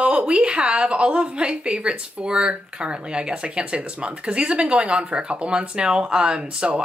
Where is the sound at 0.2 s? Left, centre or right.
Right.